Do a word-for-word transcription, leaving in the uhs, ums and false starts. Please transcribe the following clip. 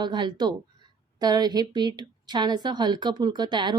घालतो तर हे पीठ छान असं हलकं फुलकं तयार.